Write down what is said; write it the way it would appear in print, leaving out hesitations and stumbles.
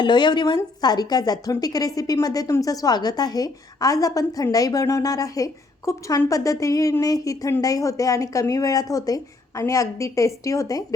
Hello everyone, Sarika's authentic रेसिपीमध्ये तुमचं स्वागत आहे. आज आपण थंडाई बनवणार आहे. खूप छान पद्धतीने ही थंडाई होते आणि कमी वेळात होते आणि अगदी टेस्टी होते.